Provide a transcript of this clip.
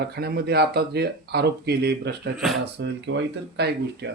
कारखान्यामध्ये आता जे आरोप केले, भ्रष्टाचार असेल किंवा इतर काही गोष्टी.